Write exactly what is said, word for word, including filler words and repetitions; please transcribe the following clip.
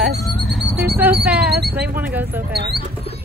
They're so fast. They want to go so fast.